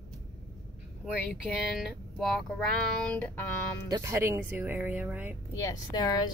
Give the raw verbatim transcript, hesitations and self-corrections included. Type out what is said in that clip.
Where you can walk around. Um, The petting zoo area, right? Yes, there is.